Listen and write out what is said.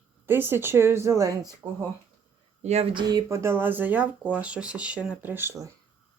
Тисячею Зеленського. Я в Дії подала заявку, а щось іще не прийшли.